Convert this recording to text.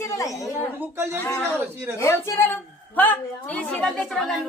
రెండు ముక్కలు చేసి చీరలు. ఏం చీరలు? పో, నీ చీరలు తెచ్చినావు కానీ.